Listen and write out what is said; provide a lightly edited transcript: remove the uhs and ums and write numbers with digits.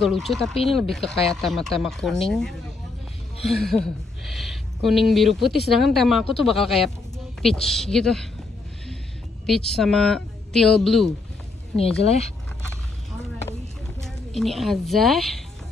Lucu, tapi ini lebih ke kayak tema-tema kuning. Kuning, biru, putih, sedangkan tema aku tuh bakal kayak peach gitu. Peach sama teal blue. Ini aja lah ya. Ini aja.